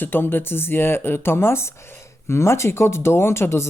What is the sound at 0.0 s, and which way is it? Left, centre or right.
Speech, left.